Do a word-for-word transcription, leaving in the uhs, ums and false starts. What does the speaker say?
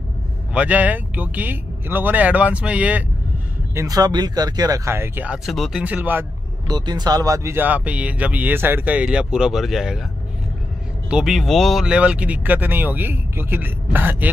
वजह है क्योंकि इन लोगों ने एडवांस में ये इंफ्रा बिल्ड करके रखा है कि आज से दो तीन साल बाद दो तीन साल बाद भी जहाँ पे ये जब ये साइड का एरिया पूरा भर जाएगा तो भी वो लेवल की दिक्कतें नहीं होगी, क्योंकि एक।